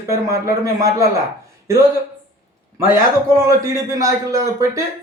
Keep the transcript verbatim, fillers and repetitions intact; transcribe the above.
చెప్పారు, మాట్లాడు, మేము మాట్లాడాల. ఈరోజు మా యాదవ కులంలో టీడీపీ నాయకులు పెట్టి.